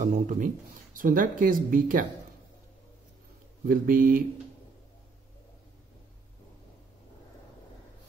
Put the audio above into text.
Are known to me. So in that case, B cap will be